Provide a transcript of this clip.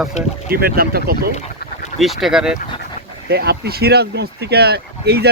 আছে। ডিমের দামটা কত? 20 টাকা রেট। আপনি সিরাজগঞ্জ থেকে এই।